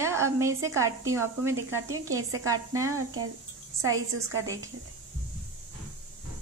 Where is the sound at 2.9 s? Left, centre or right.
Right.